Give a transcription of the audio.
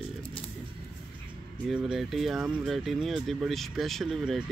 ये वैरायटी आम वैरायटी नहीं होती, बड़ी स्पेशल वैरायटी।